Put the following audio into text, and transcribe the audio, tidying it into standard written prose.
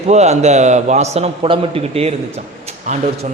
அந்த வாசனம் புடமிட்டுக்கிட்டே இருந்துச்சாம். ஆண்டவர் சொன்ன.